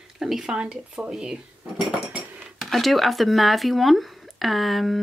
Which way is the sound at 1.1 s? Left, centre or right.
Centre.